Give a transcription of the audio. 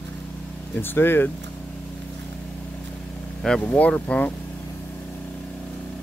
Instead, have a water pump.